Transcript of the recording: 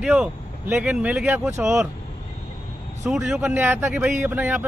Video, लेकिन मिल गया कुछ और। शूट जो करने आया था कि भाई अपना यहाँ पे।